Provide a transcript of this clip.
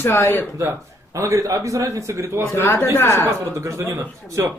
Да. Она говорит, а без разницы, говорит, у вас говорит, действующий паспорт гражданина. Все.